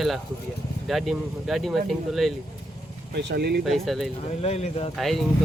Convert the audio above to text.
લાખ રૂપિયા ગાડીમાંથી તો લઈ લીધા. પૈસા લઈ લીધા? પૈસા લઈ લીધા. લઈ લીધા. હાયરિંગ તો.